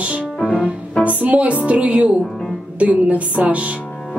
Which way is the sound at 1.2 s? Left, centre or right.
Right.